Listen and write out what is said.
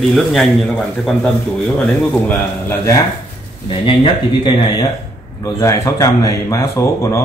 Đi lướt nhanh nhưng các bạn sẽ quan tâm chủ yếu là đến cuối cùng là giá. Để nhanh nhất thì cái cây này á, độ dài 600 này, mã số của nó.